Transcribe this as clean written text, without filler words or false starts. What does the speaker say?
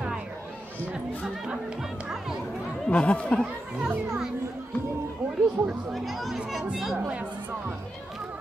Oh, it is worth He's got sunglasses on.